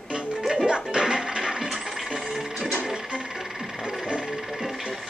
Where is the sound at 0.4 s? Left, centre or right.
Centre.